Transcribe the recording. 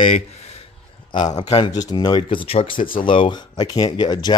I'm kind of just annoyed because the truck sits so low. I can't get a jack.